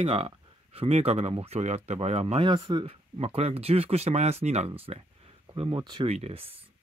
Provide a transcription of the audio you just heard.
が不明確な目標であった場合は、マイナス、これは重複してマイナスになるんですね。これも注意です。